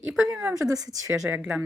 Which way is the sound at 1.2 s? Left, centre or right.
Right.